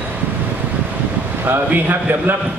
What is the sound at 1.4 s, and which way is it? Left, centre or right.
Speech, right.